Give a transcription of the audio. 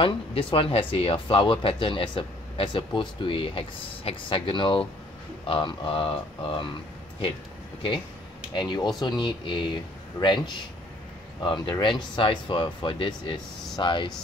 This one has a flower pattern as opposed to a hexagonal head. Okay, and you also need a wrench. The wrench size for this is size.